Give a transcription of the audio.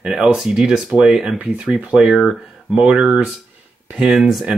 an LCD display, MP3 player, motors, pins, and